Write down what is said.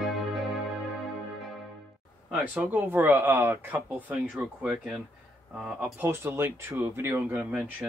Alright, so I'll go over a couple things real quick, and I'll post a link to a video I'm going to mention.